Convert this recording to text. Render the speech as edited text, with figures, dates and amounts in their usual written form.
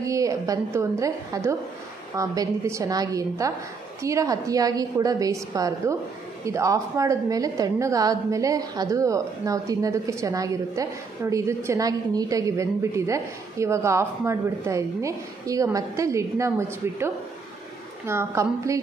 ಬಂತು ಅಂದರೆ ಅದು ಬೆಂದಿದೆ ಚೆನ್ನಾಗಿ ಅಂತ. ತೀರಾ ಅತಿಯಾಗಿ ಕೂಡ ಬೇಯಿಸಬಾರ್ದು. ಇದು ಆಫ್ ಮಾಡಿದ್ಮೇಲೆ ತಣ್ಣಗಾದಮೇಲೆ ಅದು ನಾವು ತಿನ್ನೋದಕ್ಕೆ ಚೆನ್ನಾಗಿರುತ್ತೆ. ನೋಡಿ, ಇದು ಚೆನ್ನಾಗಿ ನೀಟಾಗಿ ಬೆಂದ್ಬಿಟ್ಟಿದೆ. ಇವಾಗ ಆಫ್ ಮಾಡಿಬಿಡ್ತಾ ಇದ್ದೀನಿ. ಈಗ ಮತ್ತೆ ಲಿಡ್ನ ಮುಚ್ಚಿಬಿಟ್ಟು ಕಂಪ್ಲೀಟ್.